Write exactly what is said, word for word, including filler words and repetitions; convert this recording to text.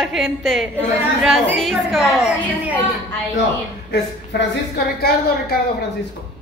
Gente. Francisco. No, es Francisco Ricardo, Ricardo Francisco.